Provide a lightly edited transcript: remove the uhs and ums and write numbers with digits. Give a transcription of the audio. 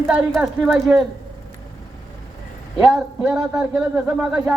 तारीख असली पाहिजे यार. 13 तारखेला जसं मागाशी.